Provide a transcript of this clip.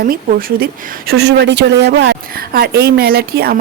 আমি পরশুদিন শ্বশুরবাড়ি চলে যাব। আর এই মেলাটি।